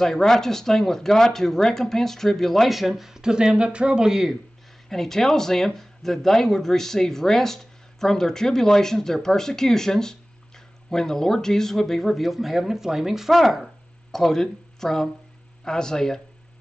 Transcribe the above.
A righteous thing with God to recompense tribulation to them that trouble you. And he tells them that they would receive rest from their tribulations, their persecutions, when the Lord Jesus would be revealed from heaven in flaming fire. Quoted from Isaiah.